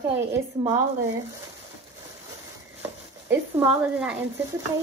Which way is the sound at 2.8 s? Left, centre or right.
Centre.